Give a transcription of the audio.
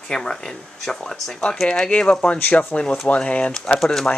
camera and shuffle at the same time. Okay, I gave up on shuffling with one hand. I put it in my